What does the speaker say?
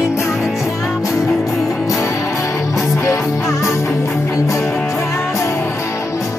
Got a job to do. Spend my evenings at the drive-in.